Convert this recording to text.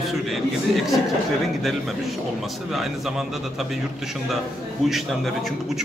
Ile ilgili eksikliklerin giderilmemiş olması ve aynı zamanda da tabii yurt dışında bu işlemleri, çünkü bu çok